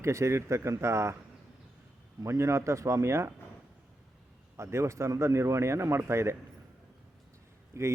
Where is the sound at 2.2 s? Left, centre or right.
Right.